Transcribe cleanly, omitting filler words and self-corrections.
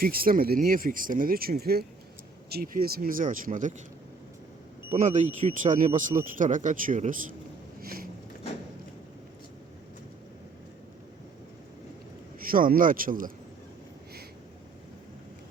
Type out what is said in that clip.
Fixlemedi. Niye fixlemedi? Çünkü GPS'imizi açmadık. Buna da 2-3 saniye basılı tutarak açıyoruz. Şu anda açıldı.